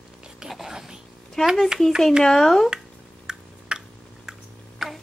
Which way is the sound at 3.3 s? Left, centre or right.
Centre.